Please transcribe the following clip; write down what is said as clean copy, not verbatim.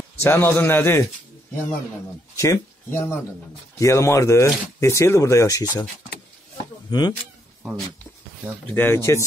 Sənin adın nədir? Yelmardır mənim. Kim? Yelmardır mənim. Yelmardır. Neçə ildir burada yaşayırsan? Hı? Bir dəqiqə keç.